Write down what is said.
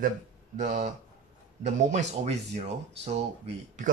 The moment is always 0, so because